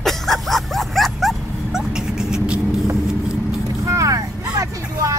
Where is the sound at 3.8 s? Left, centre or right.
Right.